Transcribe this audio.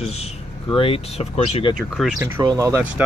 Is great. Of course, you got your cruise control and all that stuff.